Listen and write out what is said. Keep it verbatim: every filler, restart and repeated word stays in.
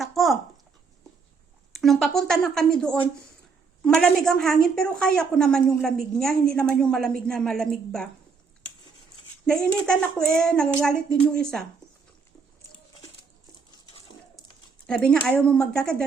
Ako. Nung papunta na kami doon, malamig ang hangin pero kaya ko naman yung lamig niya. Hindi naman yung malamig na malamig ba. Nainitan ako eh, nagagalit din yung isa. Sabi niya, ayaw mo mag-jacket.